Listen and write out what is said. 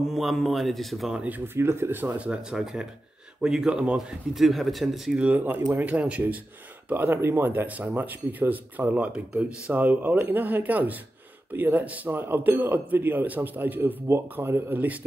One minor disadvantage, if you look at the size of that toecap, when you've got them on, you do have a tendency to look like you're wearing clown shoes. But I don't really mind that so much because I kind of like big boots, so I'll let you know how it goes. But yeah, that's like, I'll do a video at some stage of what kind of a list